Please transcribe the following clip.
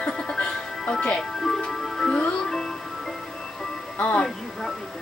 Okay. Who?